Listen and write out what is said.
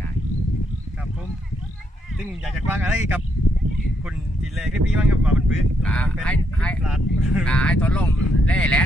ครับผม ซึ่งอยากจะวางอะไรกับ คนที่แลคลิปนี้บ้างครับว่ามันบื้อ ให้ ปลา ให้ทดลองเล่แหล